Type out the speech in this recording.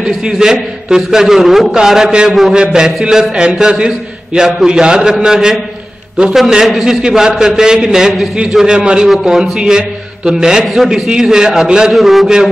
Disease है, तो इसका जो रोग कारक है वो है बैसिलस एंथ्रासिस, ये आपको याद रखना है। दोस्तों नेक्स्ट डिसीज की बात करते हैं कि नेक्स्ट डिसीज जो है हमारी वो कौन सी है। तो नेक्स्ट जो डिसीज है, अगला जो रोग है।